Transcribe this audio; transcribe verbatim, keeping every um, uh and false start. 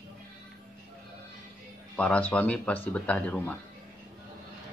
Para suami pasti betah di rumah.